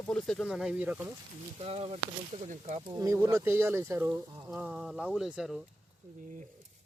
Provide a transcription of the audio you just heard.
పోలిస్తే ఎట్లుందన్న ఈ రకము? మిగతా వాటితో పోలిస్తే కొంచెం కాపు. మీ ఊర్లో తేజాలు వేశారు, లావులు వేశారు. ఇది.